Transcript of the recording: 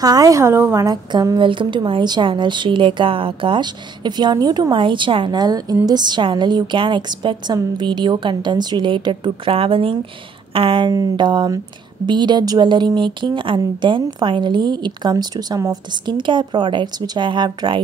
Hi, hello, vanakkam. Welcome to my channel, Srilekha Akash. If you are new to my channel, in this channel you can expect some video contents related to traveling and beaded jewelry making, and then finally it comes to some of the skincare products which I have tried.